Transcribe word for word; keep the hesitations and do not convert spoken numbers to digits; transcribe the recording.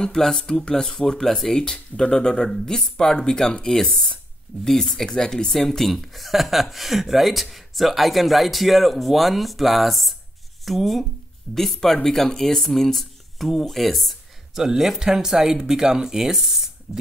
Plus two plus four plus eight dot dot dot dot, this part become S. This exactly same thing, right? So I can write here one plus two, this part become S means two S. So left hand side become S.